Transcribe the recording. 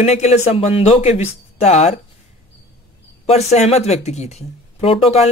के लिए संबंधों के विस्तार पर सहमत व्यक्त की थी। प्रोटोकॉल।